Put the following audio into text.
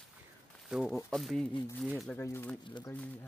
तो अभी ये लगाई हुई है।